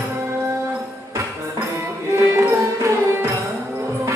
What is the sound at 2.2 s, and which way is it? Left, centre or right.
Music, right.